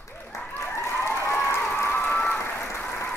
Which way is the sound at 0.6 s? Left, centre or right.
Left.